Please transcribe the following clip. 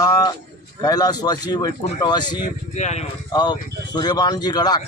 कैलासवासी वैकुंठवासी सूर्यभानजी गडाख.